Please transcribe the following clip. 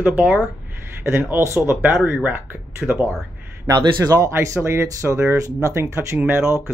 The bar, and then also the battery rack to the bar. Now this is all isolated, so there's nothing touching metal because